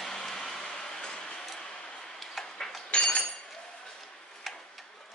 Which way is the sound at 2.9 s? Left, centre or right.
Left.